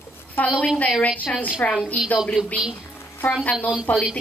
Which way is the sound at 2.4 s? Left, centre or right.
Centre.